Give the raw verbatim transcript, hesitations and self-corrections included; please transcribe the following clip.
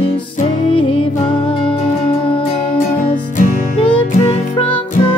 To save us. You came from